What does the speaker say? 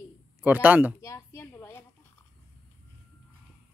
Cortando. Ya haciéndolo allá en la casa.